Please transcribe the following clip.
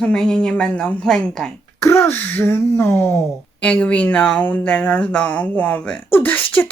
Sumienie nie będą klękaj. Grażyno! Jak wino uderzasz do głowy. Uderzcie.